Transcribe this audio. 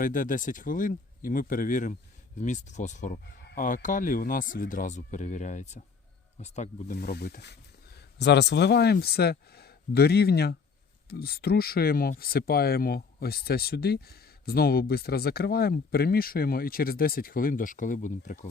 Пройде 10 хвилин, і ми перевіримо вміст фосфору. А калій у нас відразу перевіряється. Ось так будемо робити. Зараз вливаємо все до рівня, струшуємо, всипаємо ось це сюди. Знову швидко закриваємо, перемішуємо і через 10 хвилин до шкали будемо прикладати.